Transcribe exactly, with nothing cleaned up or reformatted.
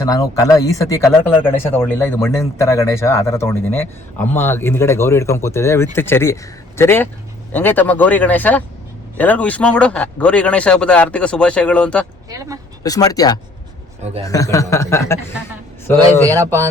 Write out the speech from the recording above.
ನಾನು ಕಲರ್ ಈ ಸತಿ ಕಲರ್ ಕಲರ್ ಗಣೇಶ ತಗೊಳ್ಳಿಲ್ಲ, ಇದು ಮಣ್ಣಿನ ತರ ಗಣೇಶ ಆ ಥರ ತಗೊಂಡಿದ್ದೀನಿ. ಅಮ್ಮ ಹಿಂದ್ಗಡೆ ಗೌರಿ ಹಿಡ್ಕೊಂಡು ಕೂತಿದೆ ವಿತ್ ಚರಿ. ಚರಿ, ಹೆಂಗೈತಮ್ಮ ಗೌರಿ ಗಣೇಶ? ಎಲ್ಲರಿಗೂ ವಿಶ್ ಮಾಡ್ಬಿಡು, ಗೌರಿ ಗಣೇಶ ಹಬ್ಬದ ಆರ್ಥಿಕ ಶುಭಾಶಯಗಳು ಅಂತ. ವಿಶ್ ಮಾಡ್ತೀಯಾ? ಸೊ ಏನಪ್ಪಾ.